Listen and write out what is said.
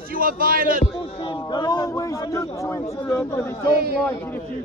You are violent. They're always good to interrupt, but they don't like it if you.